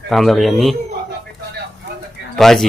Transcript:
તાંદળિયાની ભાજી.